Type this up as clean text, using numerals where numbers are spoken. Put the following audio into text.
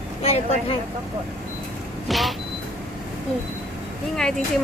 ไม่เดี๋ยวกดให้ แล้วก็กด นี่ไงจริงๆ